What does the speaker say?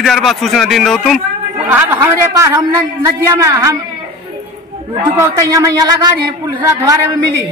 देर बाद सूचना दी दो तुम? अब हमारे पास हम नदिया में हम दुपौतैया में यहाँ लगा रहे हैं, पुलिस द्वारे में मिली।